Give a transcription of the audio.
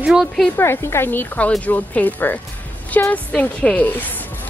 Ruled paper. I think I need college ruled paper just in case.